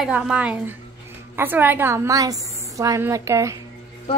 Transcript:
I got mine. That's where I got my slime licker.